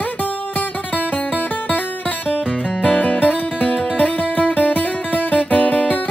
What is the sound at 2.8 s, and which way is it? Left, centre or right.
Music, left.